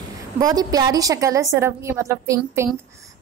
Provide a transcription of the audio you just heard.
बहुत ही प्यारी शक्ल है सिरप की, मतलब पिंक पिंक।